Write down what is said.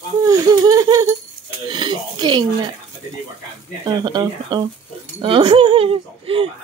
เก่งอ่ะ มันจะดีกว่ากันเนี่ย เออเออเออเออ